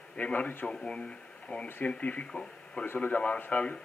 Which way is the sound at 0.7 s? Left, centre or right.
Left.